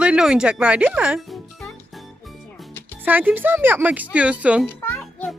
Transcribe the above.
Oyuncaklar değil mi? Sen timsah mı yapmak istiyorsun?